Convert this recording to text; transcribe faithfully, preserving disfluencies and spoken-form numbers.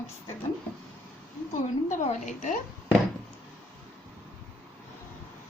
İstedim. Bu ürünüm de böyleydi.